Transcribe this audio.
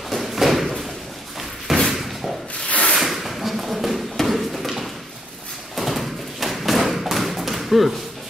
Good.